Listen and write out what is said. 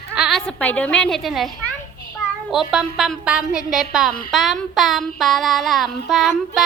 สไปเดอร์แมนเฮ็ดจังได โอ้ปั๊มปั๊มปั๊มเฮ็ดจังไดปั๊มปั๊มปั๊มปาลาลามปั๊มป